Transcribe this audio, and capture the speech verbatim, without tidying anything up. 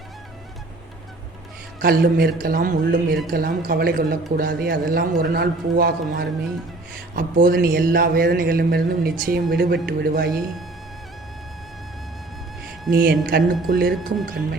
கல்லும் இருக்கலாம், முள்ளும் இருக்கலாம், கவலை கொள்ளக்கூடாதே. அதெல்லாம் ஒரு நாள் பூவாக மாறுமே. அப்போது நீ எல்லா வேதனைகளிலுமிருந்தும் நிச்சயம் விடுபட்டு விடுவாயே. நீ என் கண்ணுக்குள் இருக்கும் கண்மணி.